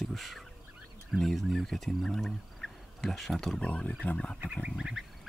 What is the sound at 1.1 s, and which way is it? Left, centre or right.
Speech, centre.